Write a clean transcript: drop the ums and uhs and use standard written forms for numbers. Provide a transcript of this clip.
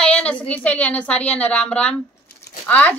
सगी सहेलियां ने सारियां ने राम राम। आज।